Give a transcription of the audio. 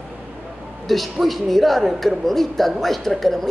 Despuis de mirar a Carmelita, nuestra Carmelita,